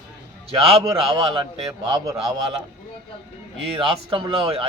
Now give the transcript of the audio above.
Job రావాలంటే బాబు రావాలా? ఈ రాష్ట్రంలో.